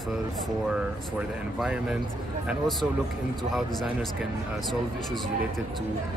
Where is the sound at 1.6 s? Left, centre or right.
Centre.